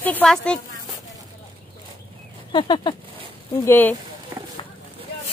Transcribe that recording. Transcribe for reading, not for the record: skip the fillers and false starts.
Plastik plastik. Nggih.